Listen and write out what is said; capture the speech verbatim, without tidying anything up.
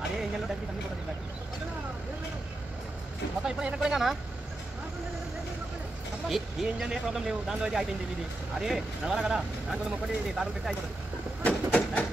అదే ఇంజన్లో డబ్బి అన్ని పోతుంది. మొత్తం ఇప్పుడు ఎన్నుకున్నా. ఈ ఇంజన్ ఏ ప్రాబ్లం లేవు, దానిలో అయితే అయిపోయింది. ఇది అదే నడవాలి కదా, దానికోసం ఒకటి ఇది తాళం పెడితే అయిపోతుంది.